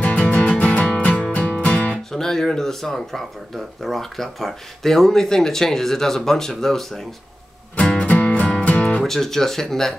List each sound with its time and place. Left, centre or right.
0.0 s music: left
2.0 s speech: centre
7.7 s music: left
9.0 s speech: centre